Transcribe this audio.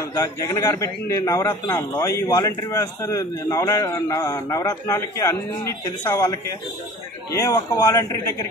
జగన్ గారు పెట్టిన నవరత్నాల్లో ఈ వాలంటీర్ వ్యవస్థ నవరత్నాలకి అన్నీ తెలుసా వాళ్ళకి? ఏ ఒక్క వాలంటీర్ దగ్గరికి.